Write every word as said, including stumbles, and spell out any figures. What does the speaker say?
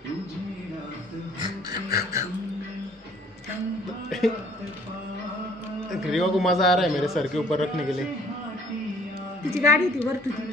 रिवा को मजा आ रहा है मेरे सर के ऊपर रखने के लिए। तिची गाडी ती वर तुझी.